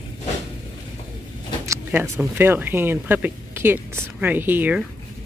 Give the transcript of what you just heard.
Got some felt hand puppet kits right here.